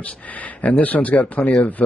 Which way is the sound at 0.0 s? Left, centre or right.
Left.